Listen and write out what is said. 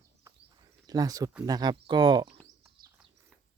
ล่าสุดนะครับก็